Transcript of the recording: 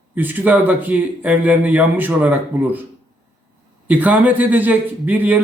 Üsküdar'daki evlerini yanmış olarak bulur. İkamet edecek bir yer.